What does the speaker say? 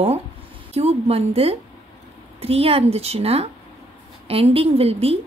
Cube வந்து 3 இருந்துச்சுன்னா ending will be.